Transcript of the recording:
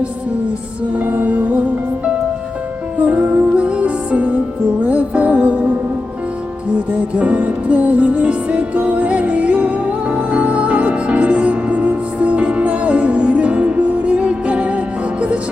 수 있어요. Always and forever 그대 곁에 있을 거예요. 그대 예쁜 입술이 나의 이름 부를 때 그대.